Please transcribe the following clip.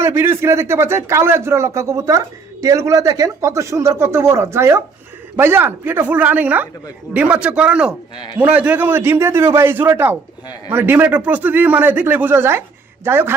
Video স্ক্রিনে দেখতে পাচ্ছেন কালো এক জোড়া লক্ষা কবুতর, টেলগুলো দেখেন কত সুন্দর, কত বড়। যাই হোক ভাইজান, পিঠটা ফুল রানিং না? ডিম বাচ্চা করানো মনে হয় দুই একের মধ্যে ডিম দিয়ে দিবে ভাই এই জোড়াটাও, মানে ডিমের একটা প্রস্তুতি মানে দেখলে বোঝা যায়। যাই হোক।